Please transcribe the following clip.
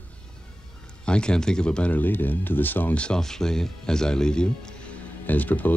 I can't think of a better lead-in to the song Softly As I Leave You, as proposed.